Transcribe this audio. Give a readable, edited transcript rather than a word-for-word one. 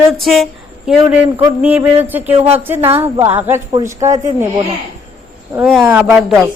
বেরোচ্ছে, কেউ রেনকোট নিয়ে বেরোচ্ছে, কেউ ভাবছে না আকাশ পরিষ্কার আছে নেব না, আবার দরকার।